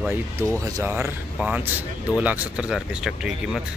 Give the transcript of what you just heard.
भाई 2005, 2,70,000 रुपये इस ट्रैक्टर की कीमत।